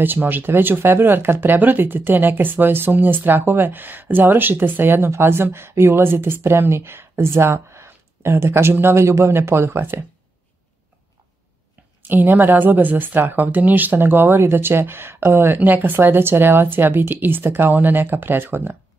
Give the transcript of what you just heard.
Već možete. Već u februar kad prebrodite te neke svoje sumnje, strahove, završite sa jednom fazom, vi ulazite spremni za, da kažem, nove ljubavne poduhvate. I nema razloga za strah. Ovde ništa ne govori da će neka sledeća relacija biti ista kao ona neka prethodna.